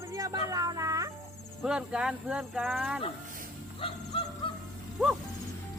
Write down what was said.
ไปเที่ยวบ้านเรานะ เพื่อนกันเพื่อนกัน วู้